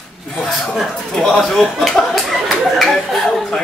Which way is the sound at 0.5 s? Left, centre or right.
Centre.